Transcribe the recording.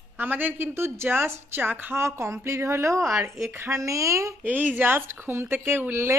আমাদের কিন্তু জাস্ট চা খাওয়া কমপ্লিট হলো, আর এখানে এই জাস্ট ঘুম থেকে উঠলে।